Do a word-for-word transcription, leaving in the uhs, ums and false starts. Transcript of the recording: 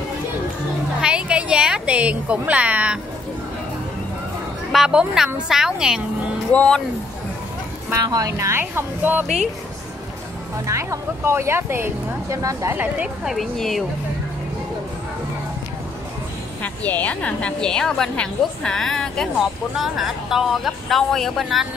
Thấy cái giá tiền cũng là ba bốn năm sáu ngàn won mà hồi nãy không có biết, hồi nãy không có coi giá tiền nữa, cho nên để lại tip hơi bị nhiều. Hạt dẻ nè, hạt dẻ ở bên Hàn Quốc hả, cái hộp của nó hả to gấp đôi ở bên Anh.